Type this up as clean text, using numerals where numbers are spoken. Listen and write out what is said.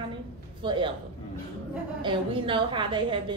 County forever. And we know how they have been.